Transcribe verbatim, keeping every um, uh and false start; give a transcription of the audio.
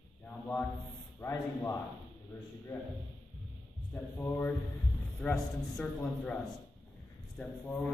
Down block, rising block, reverse your grip. Step forward, thrust and circle and thrust. Step forward.